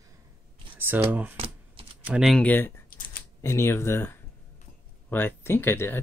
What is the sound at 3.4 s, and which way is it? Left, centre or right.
Speech, centre.